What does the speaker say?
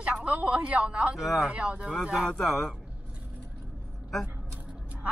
想说我有，然后你没有，对不对？我在我，哎。